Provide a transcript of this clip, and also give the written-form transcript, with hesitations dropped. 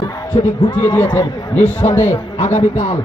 সেটি গুটিয়ে দিয়েছেন। নিঃসন্দেহে আগামীকাল।